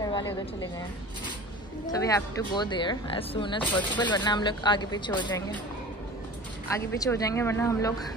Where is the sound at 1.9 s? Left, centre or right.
Centre.